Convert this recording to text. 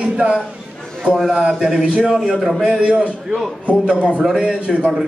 Con la televisión y otros medios, junto con Florencio y con